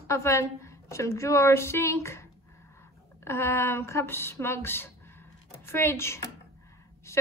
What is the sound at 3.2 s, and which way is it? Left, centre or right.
Speech, centre.